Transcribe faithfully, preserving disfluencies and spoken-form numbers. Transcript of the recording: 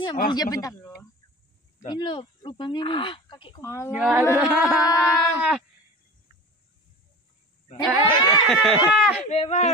Ya bentar loh. Ini loh lubangnya nih. Kakiku. Ya. Bebas.